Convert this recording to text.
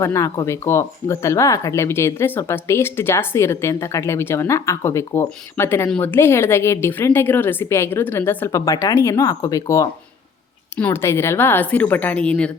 ಹಾಕೋಬೇಕು. ಗೊತ್ತಲ್ವಾ, ಕಡಲೆ ಬೀಜ ಇದ್ದರೆ ಸ್ವಲ್ಪ ಟೇಸ್ಟ್ ಜಾಸ್ತಿ ಇರುತ್ತೆ ಅಂತ ಕಡಲೆ ಬೀಜವನ್ನು ಹಾಕೋಬೇಕು. ಮತ್ತು ನಾನು ಮೊದಲೇ ಹೇಳಿದಾಗೆ ಡಿಫ್ರೆಂಟ್ ಆಗಿರೋ ರೆಸಿಪಿ ಆಗಿರೋದ್ರಿಂದ ಸ್ವಲ್ಪ ಬಟಾಣಿಯನ್ನು ಹಾಕೋಬೇಕು. ನೋಡ್ತಾ ಇದ್ದೀರಲ್ವಾ, ಹಸಿರು ಬಟಾಣಿ ಏನಿರುತ್ತೆ.